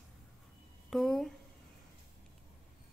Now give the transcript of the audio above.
2.